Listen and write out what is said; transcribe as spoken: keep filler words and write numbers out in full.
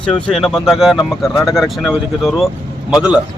ವಿಷಯ ಏನೋ ಬಂದಾಗ ನಮ್ಮ ಕರ್ನಾಟಕ ರಕ್ಷಣಾ ವೇದಿಕೆದವರು ಮೊದಲ.